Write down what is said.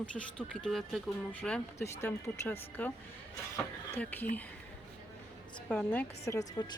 Trzy sztuki, dlatego może ktoś tam poczaskał. Taki dzbanek, zaraz zobaczymy.